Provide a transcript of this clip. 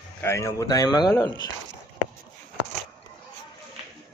Kain na po tayo, mga lods.